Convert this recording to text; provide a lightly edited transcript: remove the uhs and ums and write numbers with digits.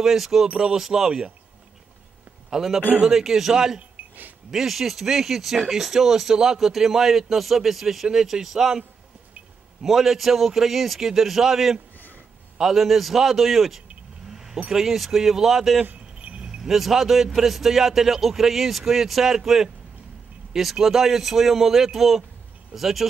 Буковинського православ'я. Але, на превеликий жаль, більшість вихідців із цього села, котрі мають на собі священичий сан, моляться в українській державі, але не згадують української влади, не згадують предстоятеля української церкви і складають свою молитву за чужу.